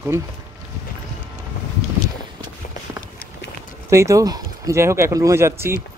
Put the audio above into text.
তো এই তো, যাই হোক, এখন রুমে যাচ্ছি।